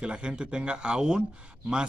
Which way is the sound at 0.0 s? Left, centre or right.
Right.